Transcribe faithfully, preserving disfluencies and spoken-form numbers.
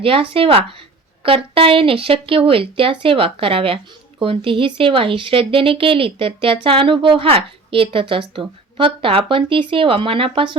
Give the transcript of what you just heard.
ज्या सेवा करता येणे शक्य होईल त्या सेवा कराव्या. कोणतीही सेवा ही श्रद्धेने केली तर त्याचा अनुभव हा येतच असतो. फक्त आपण ती सेवा मनापासून.